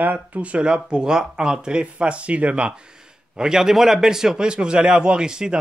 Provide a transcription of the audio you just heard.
Tout cela pourra entrer facilement. Regardez-moi la belle surprise que vous allez avoir ici dans